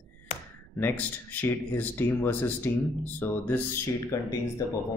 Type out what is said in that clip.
Next sheet is team versus team. So this sheet contains the performance.